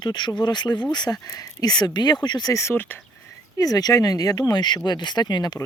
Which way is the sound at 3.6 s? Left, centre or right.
Left.